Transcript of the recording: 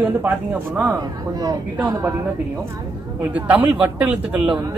வந்து பார்த்தீங்க அப்படின்னா கொஞ்சம் கிட்ட வந்து பார்த்தீங்கன்னா தெரியும் உங்களுக்கு, தமிழ் வட்டெழுத்துக்களில் வந்து.